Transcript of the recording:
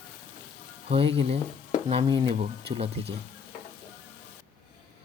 হয়ে গেলে নামিয়ে নেব চুলা থেকে।